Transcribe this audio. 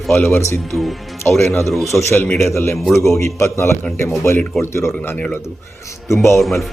Followers ಇದ್ದು ಅವರೇನಾದರೂ social ಮೀಡಿಯಾದಲ್ಲೇ ಮುಳುಗೋಗಿ 24 ಗಂಟೆ mobile ಇಟ್ಕೊಳ್ತಿರೋರ್ಗೆ ನಾನು ಹೇಳೋದು, ತುಂಬ ಅವ್ರ ಮೇಲೆ.